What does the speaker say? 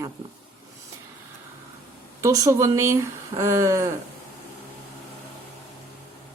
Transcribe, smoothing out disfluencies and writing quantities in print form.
То, що вони.